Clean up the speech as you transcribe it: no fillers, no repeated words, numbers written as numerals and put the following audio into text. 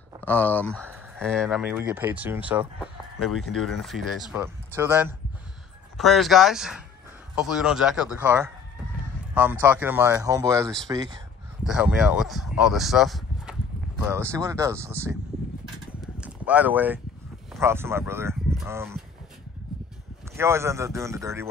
And I mean, we get paid soon, so maybe we can do it in a few days. But till then, prayers, guys. Hopefully we don't jack up the car. I'm talking to my homeboy as we speak to help me out with all this stuff. But let's see what it does. Let's see. By the way, props to my brother. He always ends up doing the dirty work.